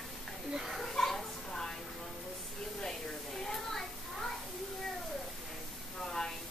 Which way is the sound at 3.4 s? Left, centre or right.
Centre.